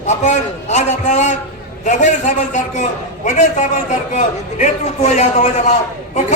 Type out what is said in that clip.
आपण आज आपल्याला जगोरे साहेबांसारखं, वडे साहेबांसारखं नेतृत्व या समाजाला.